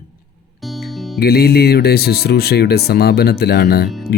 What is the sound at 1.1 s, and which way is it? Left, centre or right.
Speech, left.